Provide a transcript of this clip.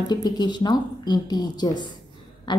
Multiplication of integers.